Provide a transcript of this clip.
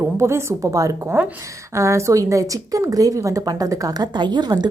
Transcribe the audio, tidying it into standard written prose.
ரொம்பவே சூப்பராக இருக்கும். ஸோ இந்த சிக்கன் கிரேவி வந்து பண்ணுறதுக்காக தயிர் வந்து